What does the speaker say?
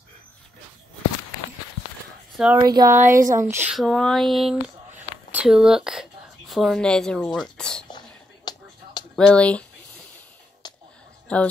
Sorry guys, I'm trying to look for nether warts. Really? That was